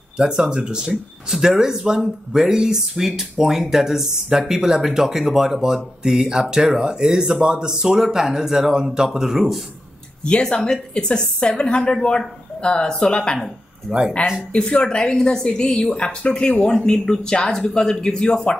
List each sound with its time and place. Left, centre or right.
0.2 s speech: centre
10.2 s a woman's voice: centre
13.4 s speech: centre
14.7 s a woman's voice: centre